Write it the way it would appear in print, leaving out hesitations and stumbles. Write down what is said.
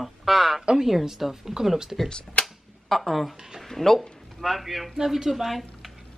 I'm hearing stuff. I'm coming upstairs. Uh-uh. Nope. Love you. Love you too. Bye.